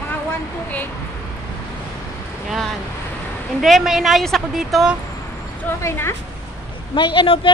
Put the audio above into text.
Mga 1 to 8. Yan. Hindi, may inayos ako dito. So, okay na? May ano, pero